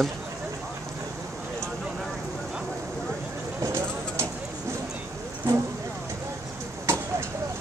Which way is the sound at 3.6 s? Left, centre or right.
Right.